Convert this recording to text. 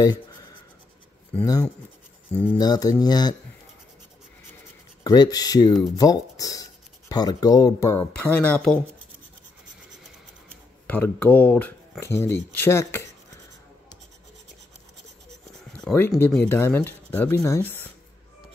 No, nothing yet. Grape Shoe Vault. Pot of Gold, Bar of Pineapple. Pot of Gold, Candy Check. Or you can give me a diamond. That'd be nice.